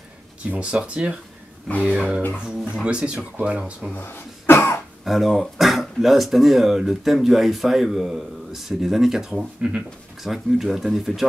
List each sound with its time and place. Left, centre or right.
0.5 s speech: right
2.4 s speech: centre
3.9 s cough: left
5.0 s speech: centre
9.3 s speech: centre
10.2 s speech: centre